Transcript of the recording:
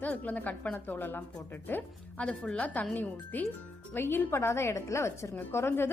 அதுக்குள்ள அந்த கட் பண்ண தோலெல்லாம் போட்டுட்டு அது ஃபுல்லாக தண்ணி ஊற்றி வெயில் படாத இடத்துல வச்சிருங்க. குறைஞ்சது.